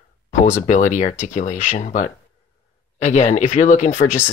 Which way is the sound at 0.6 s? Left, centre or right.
Left.